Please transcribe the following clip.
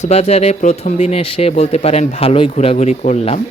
কক্সবাজারে প্রথম দিন এসে বলতে পারেন ভালোই ঘোরাঘুরি করলাম।